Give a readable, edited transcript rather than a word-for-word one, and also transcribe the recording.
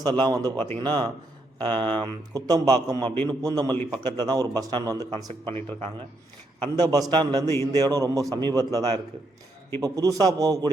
எல்லாம் வந்து பார்த்திங்கன்னா குத்தம்பாக்கம் அப்படின்னு பூந்தமல்லி பக்கத்தில் தான் ஒரு பஸ் ஸ்டாண்ட் வந்து கன்ஸ்ட்ரக்ட் பண்ணிகிட்ருக்காங்க. அந்த பஸ் ஸ்டாண்ட்லேருந்து இந்த இடம் ரொம்ப சமீபத்தில் தான் இருக்குது. இப்போ புதுசாக போகக்கூடிய.